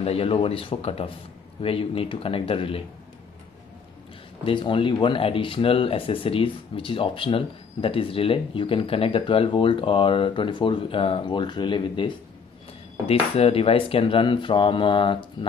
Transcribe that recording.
The yellow one is for cutoff, where you need to connect the relay. There is only one additional accessories which is optional, that is relay. You can connect the 12 volt or 24 volt relay with this. This device can run from